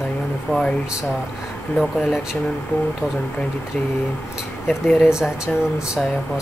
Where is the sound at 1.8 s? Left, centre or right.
Centre.